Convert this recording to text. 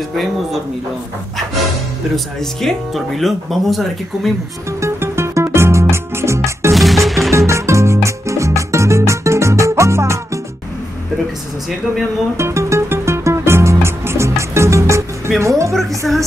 Vemos, dormilón. Pero ¿sabes qué? Dormilón, vamos a ver qué comemos. ¿Pero qué estás haciendo, mi amor? Mi amor, ¿pero qué estás